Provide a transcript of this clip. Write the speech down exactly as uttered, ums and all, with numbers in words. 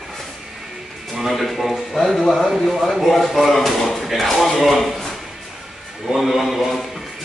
Und natürlich Punkt. عنده وعندي وعندي. Punkt, voll und rund. Genau, und rund. Rund, rund, rund.